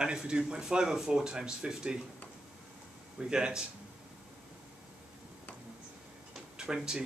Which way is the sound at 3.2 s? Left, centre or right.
Centre.